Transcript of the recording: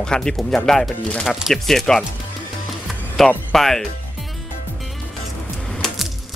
คันที่ผมอยากได้พอดีนะครับ เก็บเศษก่อน ต่อไป